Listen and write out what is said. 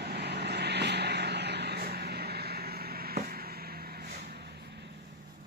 (no speech)